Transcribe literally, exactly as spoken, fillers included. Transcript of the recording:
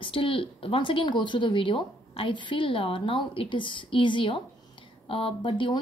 Still, once again go through the video. I feel uh, now it is easier, uh, but the only